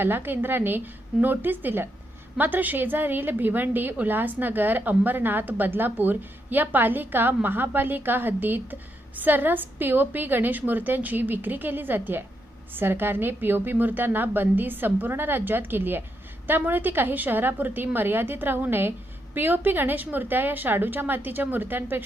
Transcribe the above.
कला केंद्राने नोटीस दिल्या. मात्र शेजारील भिवंडी, उल्हासनगर, अंबरनाथ, बदलापूर या पालिका महापालिका हद्दीत सर्रास पीओपी गणेश मूर्त्यांची विक्री केली जाते आहे. सरकारने पीओपी मूर्त्यांना बंदी संपूर्ण राज्यात केली आहे. त्यामुळे ती काही शहरापुरती मर्यादित राहू नये. पीओपी गणेश मूर्त्या या शाडूच्या मातीच्या मूर्त्यांपेक्षा.